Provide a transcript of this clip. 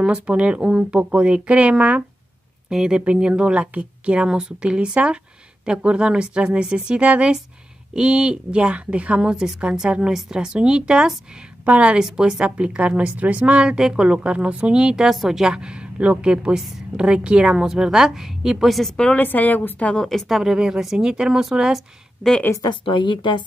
Podemos poner un poco de crema, dependiendo la que quieramos utilizar, de acuerdo a nuestras necesidades. Y ya dejamos descansar nuestras uñitas para después aplicar nuestro esmalte, colocarnos uñitas o ya lo que pues requiéramos, ¿verdad? Y pues espero les haya gustado esta breve reseñita, hermosuras, de estas toallitas.